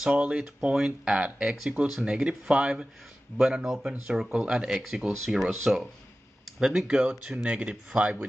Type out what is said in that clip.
Solid point at x equals -5, but an open circle at x equals 0. So let me go to -5, which